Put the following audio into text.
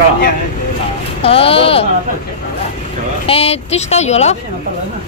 Ê, tôi tao vô lo.